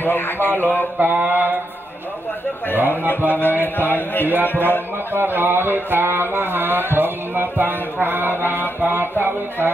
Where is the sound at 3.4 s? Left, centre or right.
Left.